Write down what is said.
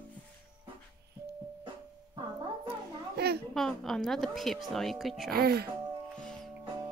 Oh, another peep, Zoe. Good job.